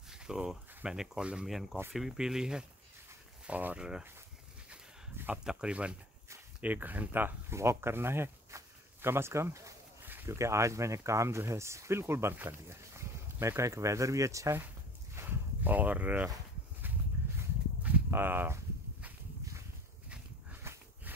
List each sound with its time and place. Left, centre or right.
0.1 s speech: centre
1.4 s speech: centre
3.4 s speech: right
3.7 s speech: centre
5.4 s speech: centre
6.6 s speech: right
7.5 s speech: right
12.4 s speech: right
12.9 s speech: right
15.2 s speech: right
18.1 s speech: right
20.7 s dog: right